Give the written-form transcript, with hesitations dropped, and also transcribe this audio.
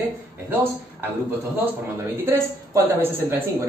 Es 2, agrupo estos dos formando el 23. ¿Cuántas veces entra el 5 en